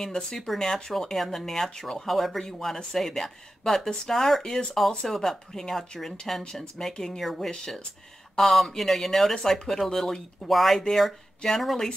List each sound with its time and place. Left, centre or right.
0.0 s speech: centre
4.4 s speech: left
4.7 s speech: centre
7.5 s speech: centre
8.4 s speech: centre